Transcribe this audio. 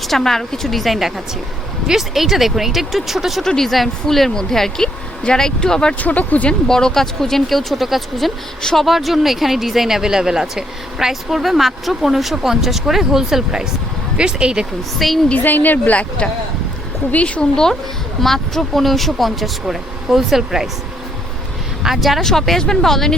আমরা আরও কিছু ডিজাইন দেখাচ্ছি। ভিউয়ার্স, এইটা দেখুন, এইটা একটু ছোট ছোট ডিজাইন ফুলের মধ্যে আর কি। যারা একটু আবার ছোট খুঁজেন, বড় কাজ খুঁজেন, কেউ ছোট কাজ খুঁজেন, সবার জন্য এখানে ডিজাইন অ্যাভেলেবেল আছে। প্রাইস পড়বে মাত্র 1550 করে, wholesale price. Viewers, এই দেখুন সেম ডিজাইনের ব্ল্যাকটা খুবই সুন্দর, মাত্র 1550 করে হোলসেল প্রাইস। আর যারা শপে আসবেন বা অনলাইনে।